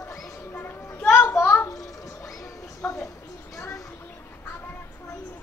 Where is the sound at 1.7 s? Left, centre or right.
Left.